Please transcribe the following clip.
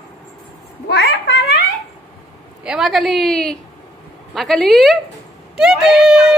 ভয়ে পালায়। এ মা কালী, মা কালী।